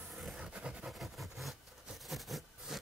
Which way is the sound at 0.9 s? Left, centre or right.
Centre.